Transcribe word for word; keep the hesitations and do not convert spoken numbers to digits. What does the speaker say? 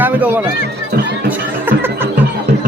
আমি দেবো না।